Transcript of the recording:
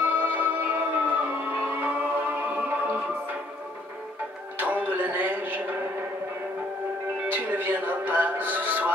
Tombe la neige, tu ne viendras pas ce soir.